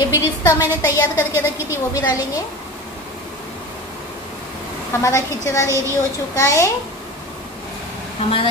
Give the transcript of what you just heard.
ये बिरिस्ता मैंने तैयार करके रखी थी वो भी डालेंगे। हमारा खिचड़ा रेडी हो चुका है। हमारा।